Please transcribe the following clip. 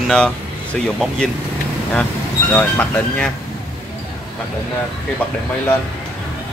Sử dụng bóng zin nha. Rồi mặc định nha, mặc định khi bật đèn mây lên.